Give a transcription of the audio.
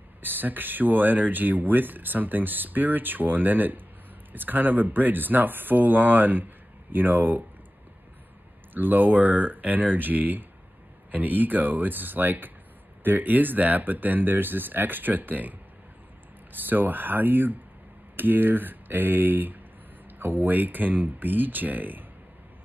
Sexual energy with something spiritual, and then it's kind of a bridge. It's not full on, you know, lower energy and ego. It's just like there is that, but then there's this extra thing. So how do you give a awakened BJ?